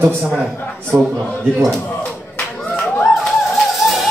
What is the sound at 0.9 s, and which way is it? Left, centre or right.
Speech, right.